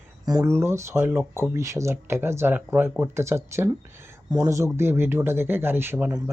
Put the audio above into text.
মূল্য 6,20,000 টাকা। যারা ক্রয় করতে চাচ্ছেন, মনোযোগ দিয়ে ভিডিওটা দেখে গাড়ি সেবা নাম্বার।